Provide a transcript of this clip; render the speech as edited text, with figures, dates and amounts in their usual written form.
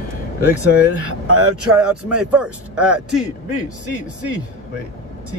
Really excited. I have tryouts May 1st at TVCC. Wait,